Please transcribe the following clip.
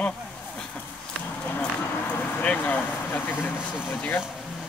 このレンガをやってくれた人たちが。